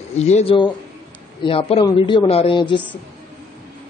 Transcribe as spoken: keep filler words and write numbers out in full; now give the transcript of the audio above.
ये जो यहाँ पर हम वीडियो बना रहे हैं जिस।